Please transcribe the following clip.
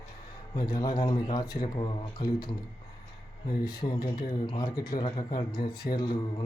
మరి ఎలాగని మీకు ఆశ్చర్యపో కలుగుతుంది. మరి విషయం ఏంటంటే మార్కెట్లో రకరకాల చీరలు.